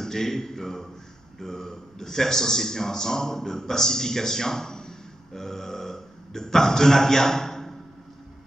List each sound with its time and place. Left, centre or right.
0.0 s a man's voice: centre